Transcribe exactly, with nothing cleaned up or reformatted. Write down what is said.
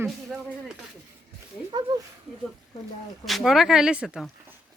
বড়া খাইলেছে তো।